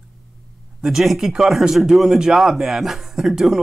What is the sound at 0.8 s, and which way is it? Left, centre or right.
Speech, centre.